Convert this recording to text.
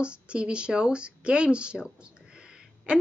TV shows, game shows. And